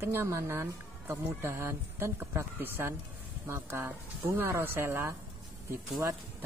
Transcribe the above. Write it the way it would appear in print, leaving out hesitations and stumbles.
Kenyamanan, kemudahan, dan kepraktisan, maka bunga rosella dibuat.